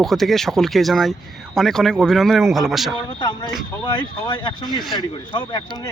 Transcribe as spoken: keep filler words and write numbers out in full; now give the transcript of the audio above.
পক্ষ থেকে সকলকে জানাই অনেক অনেক অভিনন্দন এবং ভালোবাসা। বড় কথা, আমরা এই সবাই সবাই একসঙ্গে স্টাডি করি, সব একসঙ্গে।